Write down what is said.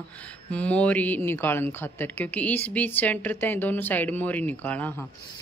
मोरी निकालन खातर, क्योंकि इस बीच सेंटर तै दोनों साइड मोरी निकाला हाँ।